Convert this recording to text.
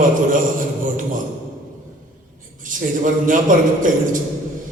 ഒരു അനുഭവമായിട്ട് മാറും. ശ്രീജ പറഞ്ഞു, ഞാൻ പറഞ്ഞു കൈപിടിച്ചു.